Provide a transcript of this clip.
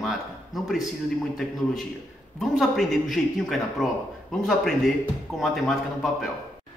Matemática não precisa de muita tecnologia. Vamos aprender do jeitinho que cai na prova? Vamos aprender com matemática no papel.